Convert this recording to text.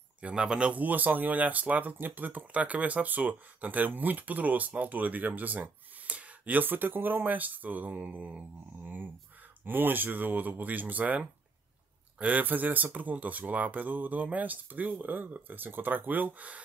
Ele andava na rua, se alguém olhasse de lado, ele tinha poder para cortar a cabeça à pessoa. Portanto, era muito poderoso na altura, digamos assim. E ele foi ter com um grão-mestre, um monge do budismo Zen, a fazer essa pergunta. Ele chegou lá ao pé do grão-mestre, pediu a se encontrar com ele.